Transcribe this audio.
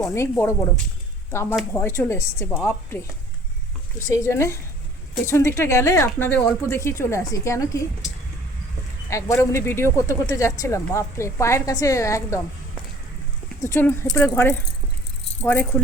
অনেক বড় বড়, তো আমার ভয় চলে এসছে, বাপরে। তো সেই জন্যে পেছন দিকটা গেলে আপনাদের অল্প দেখিয়ে চলে আসি, কেন কি একবার অমনি ভিডিও করতে করতে যাচ্ছিলাম, বাপরে পায়ের কাছে একদম। তো চলুন এরপরে ঘরে ঘরে খুলে।